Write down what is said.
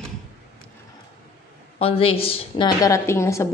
On this na darating na sa